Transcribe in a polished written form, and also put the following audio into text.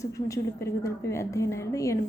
సూక్ష్మజీవుల పెరుగుదలపై అధ్యయనాలు.